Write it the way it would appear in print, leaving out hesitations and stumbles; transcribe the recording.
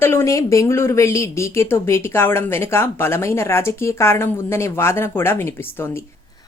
ఇంతలోనే బెంగళూరు వెళ్లి డీకేతో భేటీ కావడం వెనుక బలమైన రాజకీయ కారణం ఉందనే వాదన కూడా వినిపిస్తోంది.